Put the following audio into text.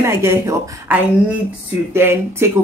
I get help, I need to then take over.